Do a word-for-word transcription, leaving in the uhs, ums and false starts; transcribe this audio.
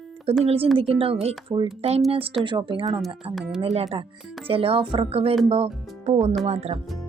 ഇപ്പം നിങ്ങൾ ചിന്തിക്കുന്നുണ്ടാവും, ഏയ് full time Nesto shopping ആണോന്ന്. അങ്ങനെയൊന്നുമില്ല കേട്ടാ, ചില ഓഫറൊക്കെ വരുമ്പോൾ പോകുന്നു മാത്രം.